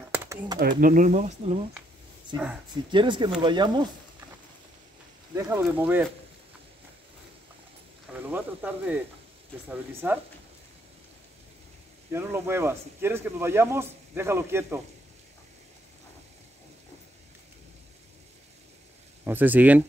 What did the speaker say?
A ver, no, no lo muevas, no lo muevas. Si quieres que nos vayamos, déjalo de mover. A ver, lo voy a tratar de estabilizar. Ya no lo muevas. Si quieres que nos vayamos, déjalo quieto. No se siguen.